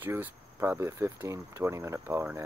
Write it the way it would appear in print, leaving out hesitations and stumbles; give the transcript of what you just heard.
Juice, probably a 15-20 minute power nap.